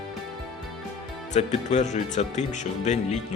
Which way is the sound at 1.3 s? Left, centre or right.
Left.